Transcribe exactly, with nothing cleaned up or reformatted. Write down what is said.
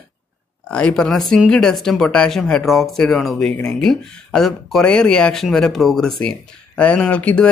ഈ പറഞ്ഞ zinc ഡസ്റ്റും potassium ഹൈഡ്രോക്സൈഡുമാണ് ഉപയോഗിക്കണമെങ്കിൽ അത് കുറേ റിയാക്ഷൻ വരെ പ്രോഗ്രസ് ചെയ്യും. അതായത് നിങ്ങൾക്ക് ഇതുവരെ.